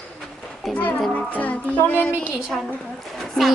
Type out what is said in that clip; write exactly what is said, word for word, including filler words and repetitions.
เต็มเต็มเต็ม โรงเรียนมีกี่ชั้นคะ มี